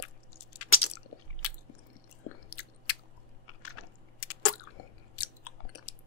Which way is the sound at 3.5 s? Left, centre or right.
Left.